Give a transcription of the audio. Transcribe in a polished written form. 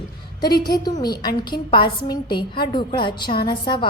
तर इथे तुम्ही आणखीन 5 मिनिटे हा ढोकळा छान असा.